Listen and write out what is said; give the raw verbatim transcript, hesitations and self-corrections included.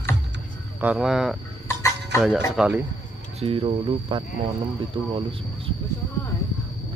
Karena banyak sekali. Jiro lu pat monem pitu wolu.